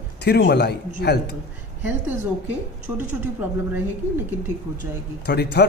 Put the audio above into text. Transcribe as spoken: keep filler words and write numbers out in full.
Thirumalai, health. Health is okay, छोटी छोटी problem रहेगी लेकिन ठीक हो जाएगी। Thirty third.